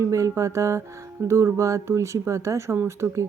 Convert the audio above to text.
বেলপাতা, দূর্বা, তুলসী পাতা সমস্ত কিছু।